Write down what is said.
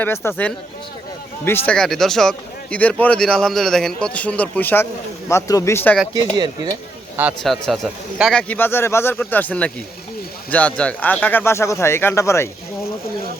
ব্যস্ত আছেন? 20 টাকা আটি। দর্শক, ঈদের পরের দিন আলহামদুলিল্লাহ দেখেন কত সুন্দর পুঁইশাক, মাত্র 20 টাকা কেজি আর কি রে। আচ্ছা আচ্ছা আচ্ছা। কাকা কি বাজারে বাজার করতে আসছেন নাকি? যা যাক। আর কাকার বাসা কোথায়? এই কান্টাপাড়াই?